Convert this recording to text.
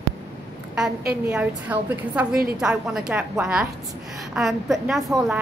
In the hotel because I really don't want to get wet. But nevertheless,